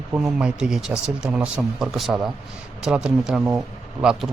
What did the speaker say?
पूर्ण माहिती घ्यायची असेल तर मला संपर्क साधा. चला तर मित्रांनो, लातूर.